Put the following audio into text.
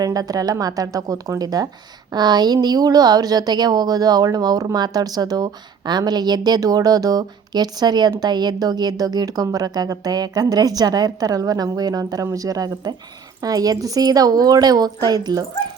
Friend ಹತ್ರ ಎಲ್ಲ ಮಾತಾಡ್ತಾ ಕೂತ್ಕೊಂಡಿದ್ದ. ಇನ್ನು ಇವಳು ಅವ್ರ ಜೊತೆಗೆ ಹೋಗೋದು, ಅವಳು ಅವ್ರು ಮಾತಾಡ್ಸೋದು, ಆಮೇಲೆ ಎದ್ದೆದ್ದು ಓಡೋದು. ಎಷ್ಟು ಸರಿ ಅಂತ ಎದ್ದೋಗಿ ಎದ್ದೋಗಿ ಹಿಡ್ಕೊಂಬರೋಕ್ಕಾಗತ್ತೆ? ಯಾಕಂದರೆ ಜನ ಇರ್ತಾರಲ್ವ, ನಮಗೂ ಏನೋ ಒಂಥರ ಮುಜುಗರ ಆಗುತ್ತೆ. ಎದ್ದು ಸೀದಾ ಓಡೇ ಹೋಗ್ತಾ ಇದ್ಲು.